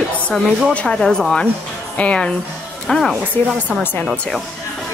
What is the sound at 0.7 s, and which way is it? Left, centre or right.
Speech, centre.